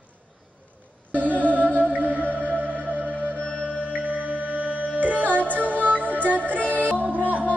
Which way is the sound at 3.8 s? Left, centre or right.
Right.